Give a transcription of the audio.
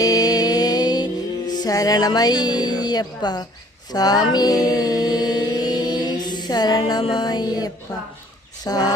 ശരണമയ്യപ്പ സ്വാമി, ശരണമയ്യപ്പ.